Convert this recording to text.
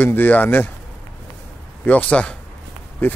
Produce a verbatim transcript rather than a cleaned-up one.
Gündü yani. Yoksa bir